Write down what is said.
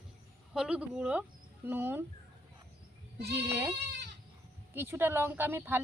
হলুদ গুঁড়ো, নুন, জিরে, কিছুটা লঙ্কা আমি ফালি।